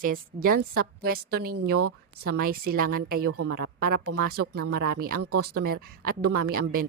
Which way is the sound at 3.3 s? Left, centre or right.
Right.